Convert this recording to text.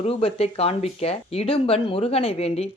ரூபத்தை காண்பிக்க இடும்பன் முருகனை வேண்டி.